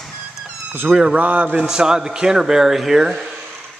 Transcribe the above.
As we arrive inside the Canterbury here,